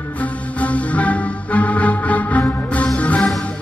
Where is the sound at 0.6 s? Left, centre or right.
Centre.